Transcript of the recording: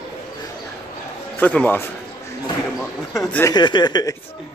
Flip him off. I'm gonna beat him up.